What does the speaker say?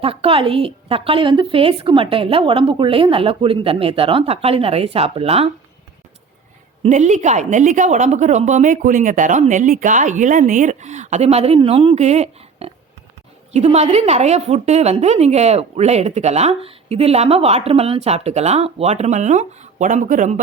தக்காளி வந்து ஃபேஸ்க்கு மட்டும் இல்லை, உடம்புக்குள்ளேயும் நல்ல கூலிங் தன்மையை தரும். தக்காளி நிறைய சாப்பிட்லாம். நெல்லிக்காய் உடம்புக்கு ரொம்பவுமே கூலிங்கை தரும். நெல்லிக்காய், இளநீர், அதே மாதிரி நொங்கு, இது மாதிரி நிறைய ஃபுட்டு வந்து நீங்கள் உள்ளே எடுத்துக்கலாம். இது இல்லாமல் வாட்டர் மெலன் சாப்பிட்டுக்கலாம். வாட்டர் மெலனும் உடம்புக்கு ரொம்ப.